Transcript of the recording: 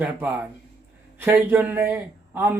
ব্যাপার। সেই জন্যে।